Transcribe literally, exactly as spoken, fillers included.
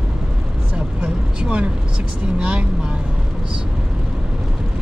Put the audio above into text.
So I put two hundred sixty-nine miles.